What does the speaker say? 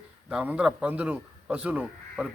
దాని ముందర పందులు, పశువులు.